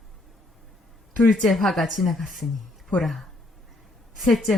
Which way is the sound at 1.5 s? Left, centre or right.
Centre.